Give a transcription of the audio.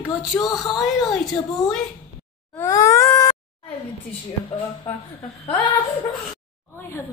Got your highlighter, boy. I have a tissue. I have.